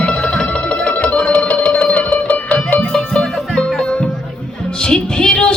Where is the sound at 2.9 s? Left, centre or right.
Centre.